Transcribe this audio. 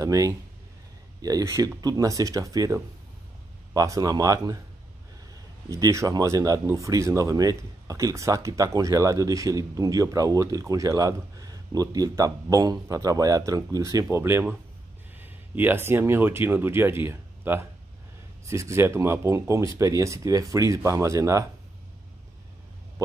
Também. E aí eu chego tudo na sexta-feira, passo na máquina e deixo armazenado no freezer novamente. Aquele saco que está congelado, eu deixo ele de um dia para outro, ele congelado. No outro dia ele tá bom para trabalhar tranquilo, sem problema. E assim é a minha rotina do dia a dia, tá? Se vocês quiserem tomar como experiência, se tiver freezer para armazenar,